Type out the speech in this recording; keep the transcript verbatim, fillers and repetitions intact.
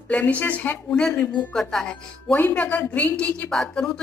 Blemishes हैं उन्हें remove करता है। वहीं पे अगर ग्रीन टी की बात करूँ तो।